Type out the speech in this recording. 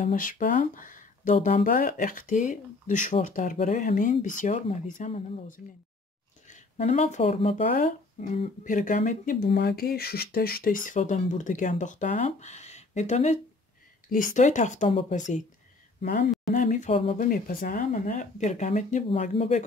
Машбам додам ба яқти душвортар, барои ҳамин бисёр мавиза мана лозим. Мана ман форма ба пергаментни бумаги шушта шушта истифода бурдаги андохтам. Метавонед листои тафтон бипазед. Ман мана ҳамин форма ба мепазам. Мана пергаментни бумаги мо ба.